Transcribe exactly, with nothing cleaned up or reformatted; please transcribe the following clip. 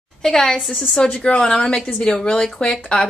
Hey guys, this is Soulja Girl, and I'm gonna make this video really quick. Uh,